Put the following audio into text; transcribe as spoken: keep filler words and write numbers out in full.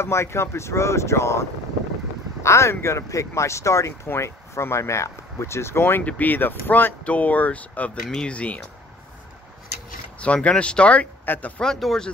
My compass rose drawn, I'm gonna pick my starting point from my map, which is going to be the front doors of the museum. So I'm gonna start at the front doors of